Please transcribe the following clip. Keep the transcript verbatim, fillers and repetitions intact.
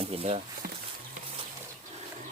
เห็นเด้อ